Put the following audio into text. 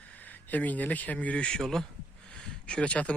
Hem iğnelik hem yürüyüş yolu. Şöyle çatımız.